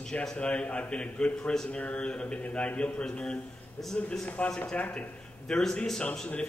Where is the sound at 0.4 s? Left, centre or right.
Left.